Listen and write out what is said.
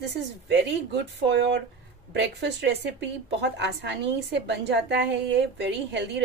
This is very good for your breakfast recipe. बहुत आसानी से बन जाता है ये, वेरी हेल्दी।